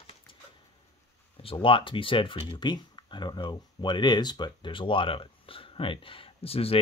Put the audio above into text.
There's a lot to be said for Youpi. I don't know what it is, but there's a lot of it. All right, this is